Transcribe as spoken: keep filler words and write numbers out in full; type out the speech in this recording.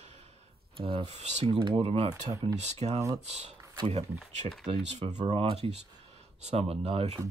Uh, single watermark twopenny Scarlets. We haven't checked these for varieties. Some are noted.